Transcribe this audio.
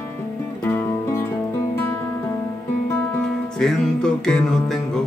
Siento que no tengo.